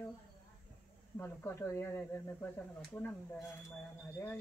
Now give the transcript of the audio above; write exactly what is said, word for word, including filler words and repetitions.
Como a los cuatro días de haberme puesto la vacuna, me, me mareo.